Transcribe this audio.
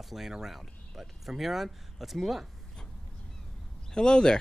Laying around. But from here on, let's move on. Hello there.